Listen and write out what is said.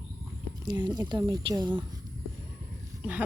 Yan, ito medyo.